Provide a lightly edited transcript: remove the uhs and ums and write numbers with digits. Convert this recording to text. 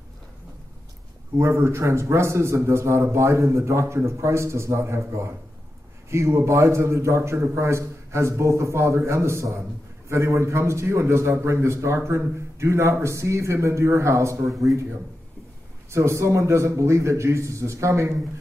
Whoever transgresses and does not abide in the doctrine of Christ does not have God. He who abides in the doctrine of Christ has both the Father and the Son. If anyone comes to you and does not bring this doctrine, do not receive him into your house nor greet him. So if someone doesn't believe that Jesus is coming,